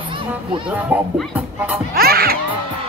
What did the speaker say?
Mambo.